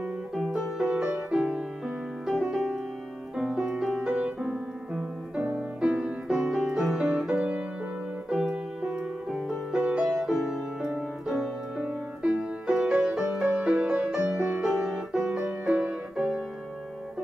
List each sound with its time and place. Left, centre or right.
0.5 s music: centre
5.4 s music: right
5.9 s music: centre
14.7 s music: centre
16.2 s music: centre